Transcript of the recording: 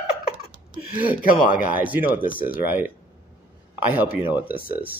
Come on, guys. You know what this is, right? I hope you know what this is.